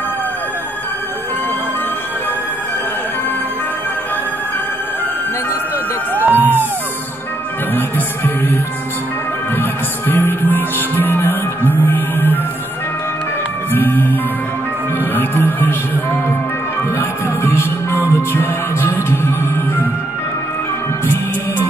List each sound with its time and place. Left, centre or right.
6.1 s music: right
7.7 s music: left
9.6 s music: left
13.7 s music: left
17.4 s music: left